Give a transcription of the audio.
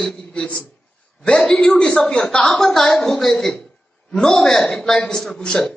इतनी देर से। Where did you disappear? कहां पर गायब हो गए थे? Nowhere, replied Mr. Bhushan.